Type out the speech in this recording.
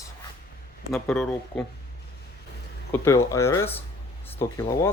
На переробку. Котел АРС 100 кВт.